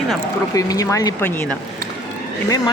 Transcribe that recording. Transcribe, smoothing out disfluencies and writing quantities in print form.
Proprio мінімальні panino. І ми